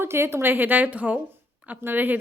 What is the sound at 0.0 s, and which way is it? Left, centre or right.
A woman's voice, right.